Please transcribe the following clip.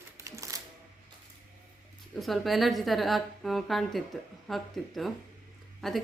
ಸ್ವಲ್ಪ ಎಲರ್ಜಿ ಥರ ಕಾಣ್ತಿತ್ತು, ಆಗ್ತಿತ್ತು. ಅದಕ್ಕೆ.